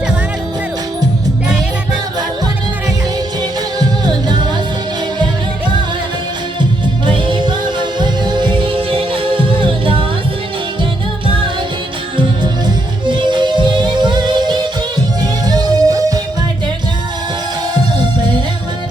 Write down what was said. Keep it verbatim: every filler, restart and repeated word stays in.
అని అడుగుతున్నారు. తేలేదన్నారు. వాడు ఫోన్ ఇస్తున్నారంట.